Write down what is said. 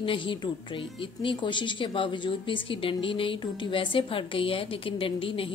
नहीं टूट रही। इतनी कोशिश के बावजूद भी इसकी डंडी नहीं टूटी। वैसे फट गई है लेकिन डंडी नहीं।